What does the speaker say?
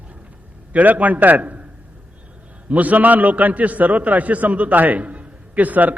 टिळक म्हणतात, मुसलमान लोकांची सर्वत्र अशी समजूत आहे की सरकार.